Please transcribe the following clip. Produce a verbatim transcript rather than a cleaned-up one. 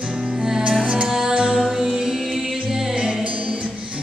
How easy.